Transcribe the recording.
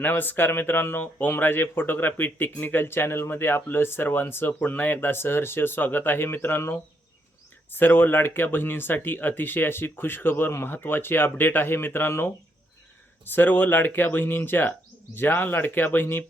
नमस्कार मित्रांनो, Omraje photography technical चॅनलमध्ये आपलं सर्वांचं पुन्हा एकदा सहर्ष स्वागत आहे. मित्रांनो, सर्व लाडक्या बहिणींसाठी अतिशय अशी खुशखबर, महत्त्वाची अपडेट आहे. मित्रांनो, सर्व लाडक्या बहिणींच्या, ज्या लाडक्या बहिणी